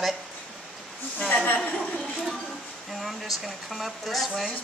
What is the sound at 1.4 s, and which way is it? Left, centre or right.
Speech, left.